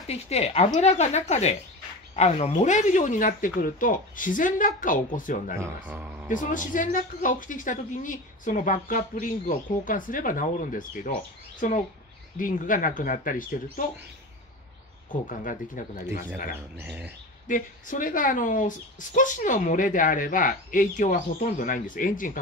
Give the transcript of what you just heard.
ってきて、油が中で漏れるようになってくると自然落下を起こすようになります。で、その自然落下が起きてきた時に、そのバックアップリングを交換すれば治るんですけど、そのリングがなくなったりしてると交換ができなくなりますから。で、それが少しの漏れであれば影響はほとんどないんです。エンジンか